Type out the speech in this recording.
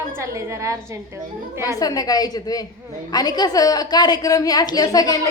काम चाललंय जरा अर्जंट. मग संध्याकाळी यायचे तुम्ही. आणि कसं कार्यक्रम हे असल्यावर सगळ्यांना.